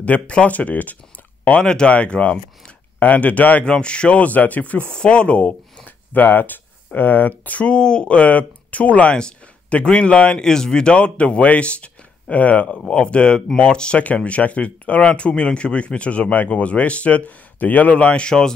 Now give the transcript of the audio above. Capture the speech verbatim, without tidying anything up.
They plotted it on a diagram, and the diagram shows that if you follow that uh, through uh, two lines, the green line is without the waste uh, of the March second, which actually around two million cubic meters of magma was wasted. The yellow line shows